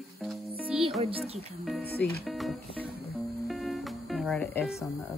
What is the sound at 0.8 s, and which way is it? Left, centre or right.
Music, right.